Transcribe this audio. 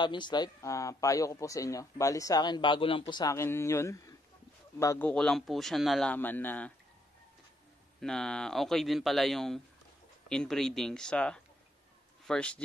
Province Life, payo ko po sa inyo. Bali sa akin, bago lang po sa akin yun. Bago ko lang po siya nalaman na okay din pala yung inbreeding sa first.